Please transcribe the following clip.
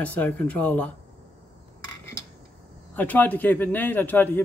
ISO controller. I tried to keep it neat, I tried to keep